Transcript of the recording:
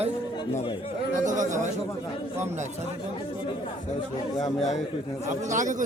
না ভাই। কত টাকা ভাই? কম নাই, 650। 600 আমি আগে কইছি। আপনি তো আগে।